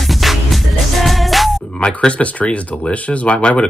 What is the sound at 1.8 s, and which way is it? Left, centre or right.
Speech, left.